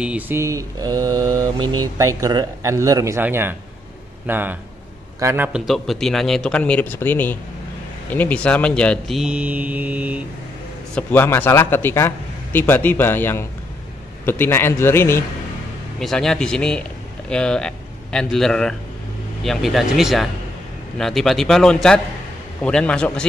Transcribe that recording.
Diisi mini tiger endler misalnya. Nah, karena bentuk betinanya itu kan mirip seperti ini bisa menjadi sebuah masalah ketika tiba-tiba yang betina endler ini, misalnya di sini endler yang beda jenis ya. Nah, tiba-tiba loncat kemudian masuk ke sini.